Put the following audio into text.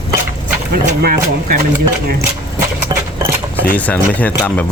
มันออกมาพร้อมกันมันเยอะไง สีสันไม่ใช่ตำแบบ